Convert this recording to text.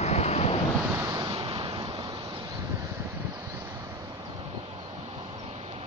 (no speech)